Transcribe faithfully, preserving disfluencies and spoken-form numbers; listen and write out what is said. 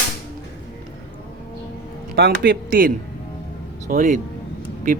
Pang fifteen. Solid.